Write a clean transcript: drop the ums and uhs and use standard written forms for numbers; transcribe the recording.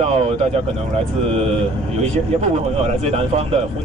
道大家可能来自有一些一部分朋友来自南方的湖。